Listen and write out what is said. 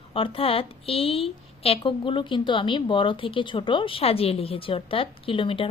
অর্থাৎ এই এককগুলো কিন্তু আমি বড় থেকে ছোট সাজিয়ে লিখেছি, অর্থাৎ কিলোমিটার।